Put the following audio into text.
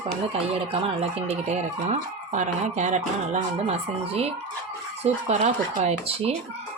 இப்போ வந்து கையெடுக்காமல் நல்லா கிண்டிக்கிட்டே இருக்கலாம். பாருங்கள், கேரட்லாம் நல்லா வந்து மசிஞ்சு சூப்பராக குக் ஆயிடுச்சு.